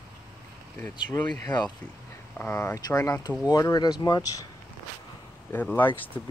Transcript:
It's really healthy. I try not to water it as much. It likes to